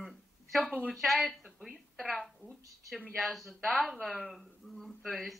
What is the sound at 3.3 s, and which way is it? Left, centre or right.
A woman's voice, centre.